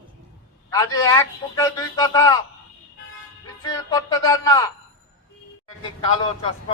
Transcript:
কাজে এক মুখে দুই কথা, মিছিল করতে দেন না। একটি কালো চশমা।